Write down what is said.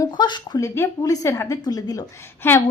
মুখোশ খুলে দিয়ে পুলিশের হাতে তুলে দিল। হ্যাঁ।